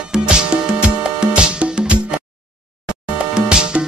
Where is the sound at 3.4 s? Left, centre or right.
Right.